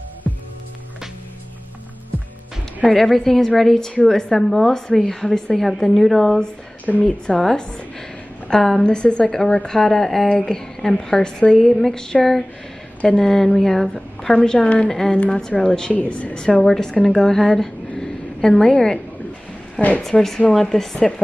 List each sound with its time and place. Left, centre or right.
2.9 s a woman's voice: centre
6.9 s speech: left
7.2 s a woman's voice: centre
8.8 s a woman's voice: centre
11.6 s a woman's voice: centre
15.1 s speech: left
16.6 s a woman's voice: centre
20.0 s a woman's voice: centre